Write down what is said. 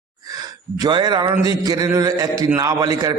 জয়ের আনন্দেই কেড়ে নিল একটি নাবালিকার।